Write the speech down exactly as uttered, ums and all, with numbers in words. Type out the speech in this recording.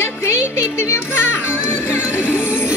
全員で行ってみようか。